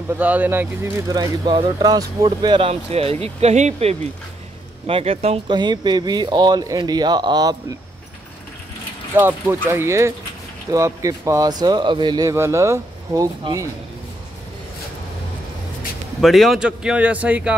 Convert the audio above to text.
बता देना किसी भी तरह की बात हो, ट्रांसपोर्ट पे आराम से आएगी कहीं पे भी। मैं कहता हूँ कहीं पे भी ऑल इंडिया आपको चाहिए तो आपके पास अवेलेबल होगी। बढ़िया चक्कियों जैसा ही काम।